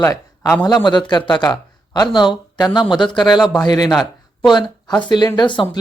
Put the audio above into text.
आम्हाला मदत करता का? अर्णव त्यांना मदत करायला बाहेर येणार, पण हा सिलेंडर संपले.